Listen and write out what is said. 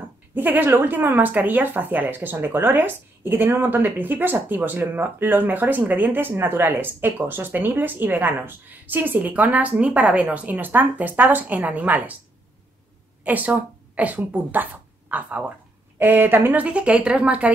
Dice que es lo último en mascarillas faciales, que son de colores y que tienen un montón de principios activos y los mejores ingredientes naturales, eco, sostenibles y veganos, sin siliconas ni parabenos y no están testados en animales. Eso es un puntazo a favor. También nos dice que hay tres mascarillas.